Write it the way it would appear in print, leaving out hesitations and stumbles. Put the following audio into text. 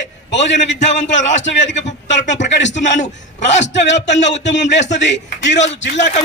బహుజన విద్యావంతుల రాష్ట్ర వేదిక తరపున ప్రకటిస్తున్నాను. రాష్ట్ర వ్యాప్తంగా ఉద్యమం లేస్తుంది. ఈ రోజు జిల్లా.